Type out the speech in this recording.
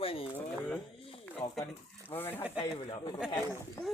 ไปนี่ ออกกันมันเป็นทางไกลอยู่แล้วแพง